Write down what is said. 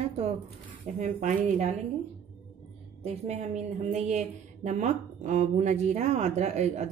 तो इसमें हम पानी नहीं डालेंगे। तो इसमें हमने ये नमक, भुना जीरा, अदरक।